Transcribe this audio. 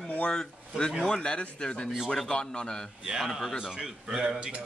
There's more lettuce there than you would have gotten on a burger though. True. Burger.